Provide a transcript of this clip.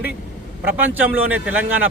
ప్రపంచంలోనే తెలంగాణ.